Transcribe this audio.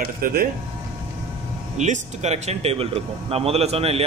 அடுத்தது list correction table இருக்கும். நான் முதல்ல சொன்னேன் இல்லையா?